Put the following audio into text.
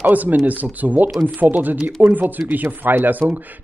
Außenminister zu Wort und forderte die unverzügliche Freilassung.